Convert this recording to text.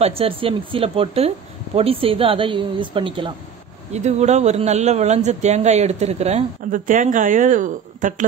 பச்சரிசியை மிக்சியில் போட்டு பொடி செய்து அதை யூஸ் பண்ணிக்கலாம். இது கூட ஒரு நல்ல விளைஞ்ச தேங்காய் எடுத்துருக்கிறேன். அந்த தேங்காயை தட்டில்.